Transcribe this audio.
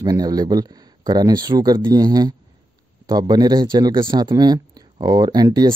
मैंने अवेलेबल कराने शुरू कर दिए हैं, तो आप बने रहें चैनल के साथ में। और NTS।